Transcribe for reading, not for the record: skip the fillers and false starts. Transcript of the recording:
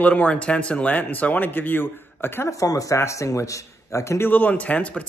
A little more intense in Lent, and so I want to give you a kind of form of fasting which can be a little intense, but it's